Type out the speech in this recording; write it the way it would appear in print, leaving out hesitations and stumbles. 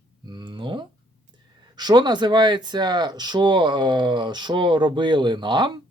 Ну, що називається, що робили нам?